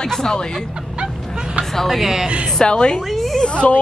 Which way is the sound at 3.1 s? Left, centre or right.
Centre.